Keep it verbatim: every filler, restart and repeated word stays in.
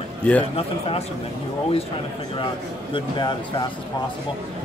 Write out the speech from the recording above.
Yeah. There's nothing faster than that. You're always trying to figure out good and bad as fast as possible.